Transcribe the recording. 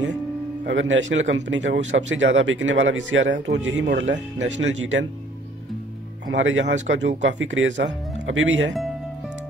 अगर national company का कोई सबसे ज़्यादा बिकने वाला VCR है तो यही मॉडल है, नेशनल G10। हमारे यहाँ इसका जो काफ़ी क्रेज़ था, अभी भी है।